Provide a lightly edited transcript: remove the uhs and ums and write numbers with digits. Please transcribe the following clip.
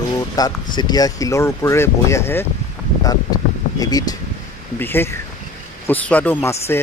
আৰু তাত যেতিয়া শিলৰ ওপৰেৰে বৈ আহে, তাত এবিধ বিশেষ সুস্বাদু মাছে।